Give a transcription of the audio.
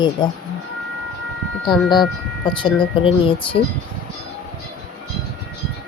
দেখো, এটা আমরা পছন্দ করে নিয়েছি।